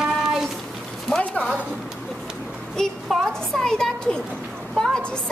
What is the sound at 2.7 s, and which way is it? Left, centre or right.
A woman's voice, centre.